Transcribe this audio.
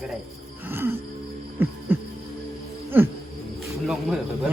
ก็ได้ มันลงมือข่อยเบิด